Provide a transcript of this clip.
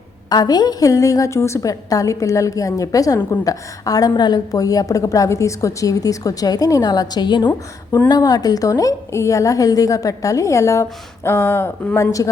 అవే హెల్తీగా చూసి పెట్టాలి పిల్లలకి అని చెప్పేసి అనుకుంటా. ఆడంబరాలకు పోయి అప్పటికప్పుడు అవి తీసుకొచ్చి ఇవి తీసుకొచ్చి అయితే నేను అలా చెయ్యను. ఉన్న వాటితోనే ఎలా హెల్తీగా పెట్టాలి, ఎలా మంచిగా.